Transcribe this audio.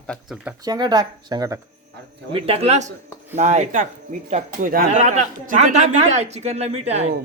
टाक, चल टाक. शेंगा टाक. शेंगा टाक. मीठ टाकलास? नाही, मीठ टाकतोय, थांब. अरे आता चिकनला मीठ आहे, चिकनला मीठ आहे. हो.